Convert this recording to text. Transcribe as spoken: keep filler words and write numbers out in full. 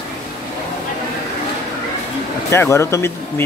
Até agora eu tô me, me